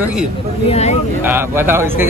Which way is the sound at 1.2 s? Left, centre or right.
Centre.